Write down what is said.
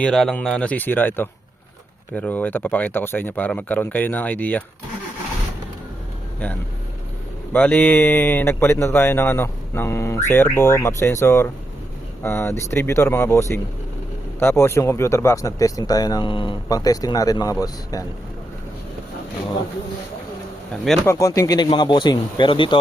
Bihira lang na nasisira ito. Pero ito, papakita ko sa inyo para magkaroon kayo ng idea. Yan. Bali, nagpalit na tayo ng ano, ng servo, map sensor, distributor mga bossing. Tapos yung computer box, nagtesting tayo ng pang-testing natin mga boss. Yan. Oh. Yan. Meron pang konting kinig mga bossing. Pero dito